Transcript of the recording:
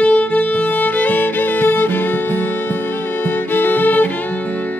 (no speech)